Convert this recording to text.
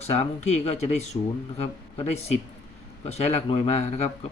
3คงที่ก็จะได้0นะครับก็ได้10ก็ใช้หลักหน่วยมานะครับก็